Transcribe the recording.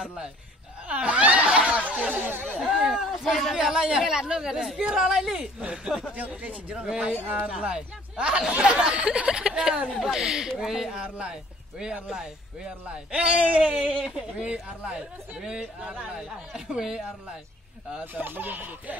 Ar lai. Ski lai ya. Ski lai li. Wei ar lai. Wei ar lai. Wei ar lai. Wei ar lai. Wei ar lai. Wei ar lai. Wei ar lai. Ah, ta.